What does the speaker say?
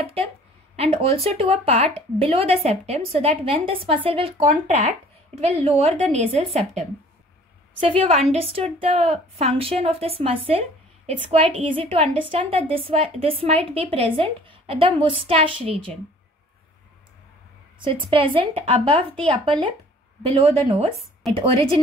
Septum and also to a part below the septum, so that when this muscle will contract, it will lower the nasal septum. So if you have understood the function of this muscle, it's quite easy to understand that this might be present at the mustache region. So it's present above the upper lip, below the nose. It originates